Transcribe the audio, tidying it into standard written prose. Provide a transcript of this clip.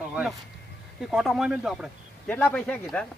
લો, એ કોટામાં મેલ દો આપણે. કેટલા પૈસા કીધા?